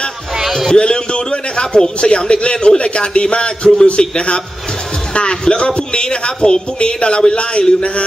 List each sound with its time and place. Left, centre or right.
0.7 s a man's voice: left